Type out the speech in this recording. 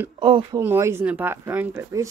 Awful noise in the background, but